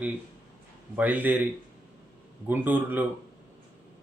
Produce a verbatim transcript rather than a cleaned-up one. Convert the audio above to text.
బయలుదేరి గుంటూరులో.